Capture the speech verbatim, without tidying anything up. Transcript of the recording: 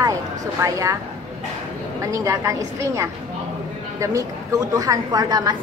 Supaya meninggalkan istrinya demi keutuhan keluarga.